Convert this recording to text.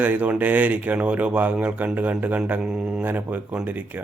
ചെയ്തുകൊണ്ടേയിരിക്കുകയാണ്. ഓരോ ഭാഗങ്ങൾ കണ്ട് കണ്ട് കണ്ട് അങ്ങനെ പോയിക്കൊണ്ടിരിക്കുകയാണ്.